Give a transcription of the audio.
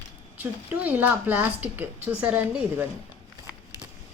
చుట్టూ ఇలా ప్లాస్టిక్ చూసారండి, ఇదిగోండి.